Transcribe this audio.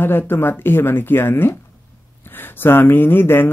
රජතුමත් එහෙමනේ කියන්නේ. ස්වාමීනි, දැන්.